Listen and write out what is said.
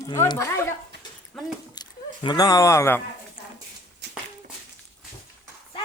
โอ้ยบ่ได้แล้ว มัน มันต้องเอาออกหรอก